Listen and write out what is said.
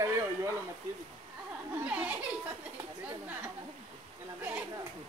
Digo, yo lo metí. Así que no. En la mesa.